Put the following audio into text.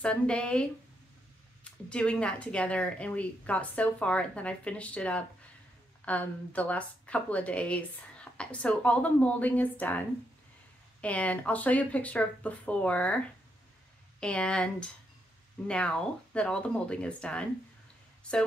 Sunday doing that together, and we got so far, and then I finished it up the last couple of days. So all the molding is done, and I'll show you a picture of before and now that all the molding is done. So